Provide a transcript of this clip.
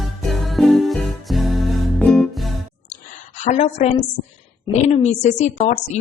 Hello friends, నేను మీ Shashi thoughts.